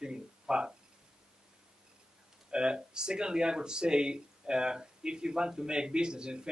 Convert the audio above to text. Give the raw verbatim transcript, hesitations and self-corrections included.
Part. Uh, secondly, I would say uh, if you want to make business in